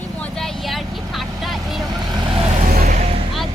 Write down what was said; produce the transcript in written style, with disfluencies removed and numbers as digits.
মজা, ইয়ার্কি, ঠাট্টা, এরকম। আর।